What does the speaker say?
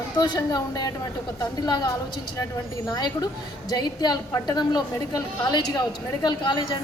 సంతోషంగా ఉండేటువంటి ఒక తండ్రిలాగా ఆలోచించినటువంటి నాయకుడు. జగిత్యాల పట్టణంలో మెడికల్ కాలేజ్ కావచ్చు, మెడికల్ కాలేజ్.